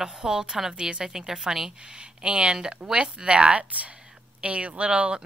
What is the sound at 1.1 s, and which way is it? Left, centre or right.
Speech, centre.